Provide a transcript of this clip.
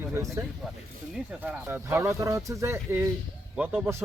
হয়েছে। ধারণা করা হচ্ছে যে এই গত বছর।